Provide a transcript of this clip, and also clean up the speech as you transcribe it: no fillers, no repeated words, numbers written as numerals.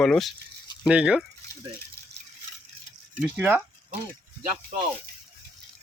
মানুষ নেই গো। মিষ্টিরা। যা।